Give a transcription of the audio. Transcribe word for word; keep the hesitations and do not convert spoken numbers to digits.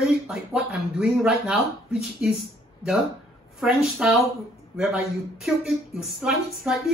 Like what I'm doing right now, which is the French style, whereby you tilt it, you slant it slightly.